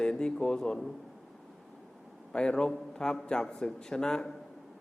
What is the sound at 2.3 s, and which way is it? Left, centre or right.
A man's voice, centre.